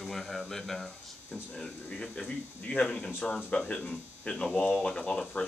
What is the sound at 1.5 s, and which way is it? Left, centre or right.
Speech, centre.